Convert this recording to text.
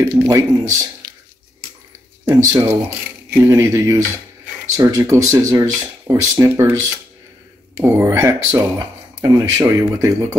It whitens. And so you can either use surgical scissors or snippers or a hacksaw. I'm going to show you what they look